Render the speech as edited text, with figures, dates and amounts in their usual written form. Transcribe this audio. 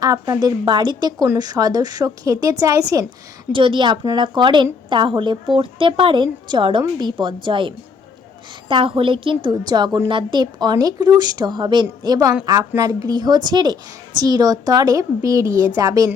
আপনাদের বাড়িতে কোনো সদস্য খেতে চাইছেন, যদি আপনারা করেন তাহলে পড়তে পারেন চরম বিপর্যয়ে। তাহলে কিন্তু জগন্নাথ দেব অনেক রুষ্ট হবেন এবং আপনার গৃহ ছেড়ে চিরতরে বেরিয়ে যাবেন।